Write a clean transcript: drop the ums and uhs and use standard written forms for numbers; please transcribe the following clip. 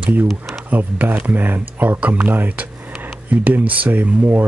Review of Batman Arkham Knight. You didn't say more.